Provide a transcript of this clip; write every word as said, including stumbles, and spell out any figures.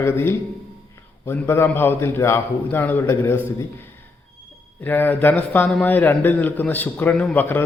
വക്രഗതിയിൽ, ഒൻപതാം ഭാവത്തിൽ രാഹു. ഇതാണ് ഇവരുടെ ഗ്രഹസ്ഥിതി. ധനസ്ഥാനമായ രണ്ടിൽ നിൽക്കുന്ന ശുക്രനും വക്ര.